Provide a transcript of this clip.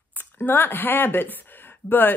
Not habits, but